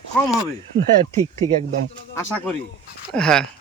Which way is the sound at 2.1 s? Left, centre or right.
Centre.